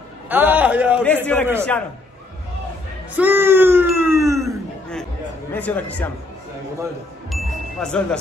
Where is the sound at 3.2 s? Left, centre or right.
Centre.